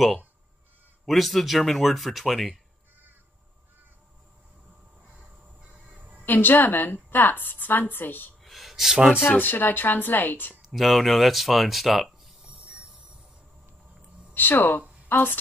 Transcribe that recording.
What is the German word for 20? In German, that's zwanzig. What else should I translate? No, that's fine. Stop. Sure, I'll stop.